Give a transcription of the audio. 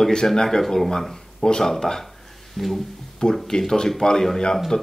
Näkökulman osalta niin kuin purkkiin tosi paljon. Ja.